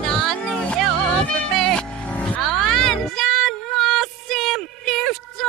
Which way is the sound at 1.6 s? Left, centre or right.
Centre.